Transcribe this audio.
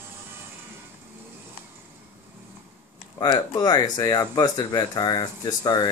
But like I say, I busted a bad tire and I just started.